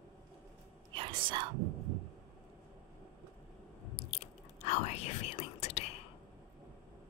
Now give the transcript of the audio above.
Yourself. How are you feeling today?